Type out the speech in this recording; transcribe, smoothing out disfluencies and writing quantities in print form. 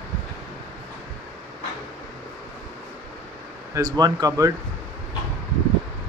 Has one cupboard.